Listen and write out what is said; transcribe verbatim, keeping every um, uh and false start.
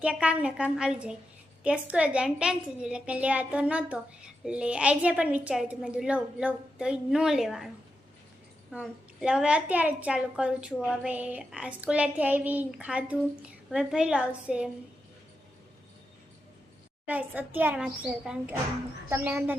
ત્યાં કામ ને કામ આવી જાય. ત્યાં સ્કૂલે જવાનું ટાઈમ થઈ જાય, એટલે કંઈ લેવા તો નહોતો. એટલે આજે પણ વિચાર્યું હતું, મેં કીધું લઉં લઉં, તો એ ન લેવાનું. હમ એટલે હવે અત્યારે જ ચાલુ કરું છું. હવે આ સ્કૂલેથી આવી, ખાધું, હવે ભૈલો આવશે. ગાઈસ, અત્યારે માત્ર કારણ કે તમને અંદર.